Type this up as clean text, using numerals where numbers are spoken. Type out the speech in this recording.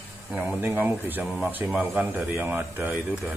Yang penting kamu bisa memaksimalkan dari yang ada, itu udah.